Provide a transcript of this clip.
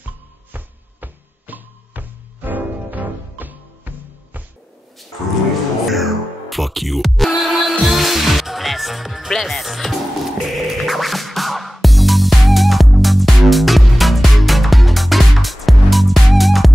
Fuck you. Bless. Bless.